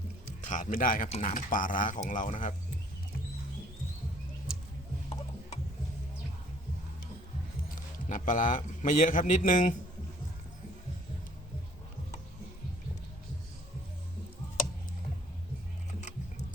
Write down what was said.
ขาดไม่ได้ครับน้ำปลาร้าของเรานะครับ น้ำปลาร้าไม่เยอะครับนิดนึง